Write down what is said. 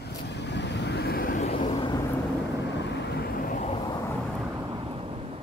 (no speech)